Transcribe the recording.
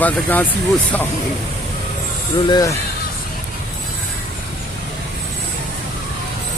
ဘတ်စ်ကားစီးဖို့စောင့်နေတယ်သူတို့လည်း။